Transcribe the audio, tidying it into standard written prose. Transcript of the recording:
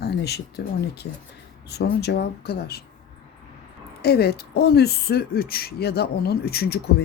N eşittir 12. Sorunun cevabı bu kadar. Evet, 10 üssü 3 ya da 10'un 3. kuvveti.